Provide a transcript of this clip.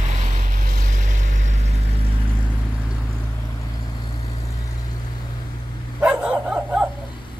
(no speech)